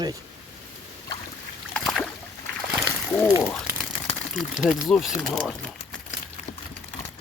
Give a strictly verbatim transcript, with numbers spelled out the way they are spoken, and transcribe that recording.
О, тут геть зовсім гарно.